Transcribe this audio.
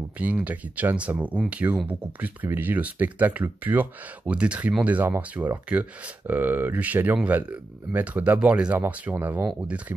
Woo-ping, Jackie Chan, Sammo Hung, qui eux vont beaucoup plus privilégier le spectacle pur au détriment des arts martiaux, alors que Liu Xiaoliang va mettre d'abord les arts martiaux en avant au détriment